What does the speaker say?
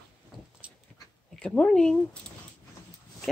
Good morning.